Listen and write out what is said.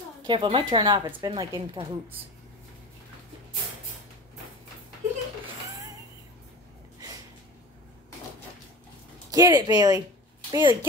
Careful, it might turn off. It's been like in cahoots. Get it, Bailey. Bailey, get